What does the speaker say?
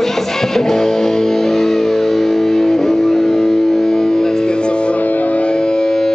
Let's get some rock now, right?